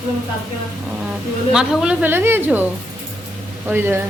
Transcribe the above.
মাথাগুলো ফেলে দিয়েছো? ওই।